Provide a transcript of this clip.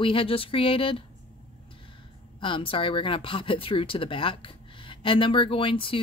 We had just created. Sorry, we're going to pop it through to the back. And then we're going to